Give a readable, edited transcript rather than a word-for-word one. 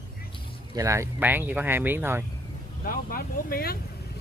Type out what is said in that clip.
Vậy là bán chỉ có hai miếng thôi. Đâu bán 4 miếng.